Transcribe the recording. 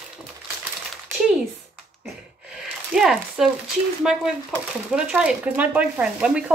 Cheese. Yeah, so cheese microwave popcorn. We're going to try it because my boyfriend, when we